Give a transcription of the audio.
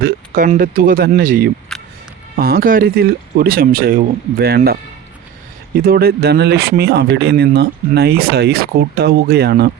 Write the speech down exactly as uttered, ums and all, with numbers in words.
കണ്ടെത്തുക തന്നെ ചെയ്യും. ആ കാര്യത്തിൽ ഒരു സംശയവും വേണ്ട. ഇതോടെ ധനലക്ഷ്മി അവിടെ നിന്ന് നൈസായി സ്കൂട്ടാവുകയാണ്.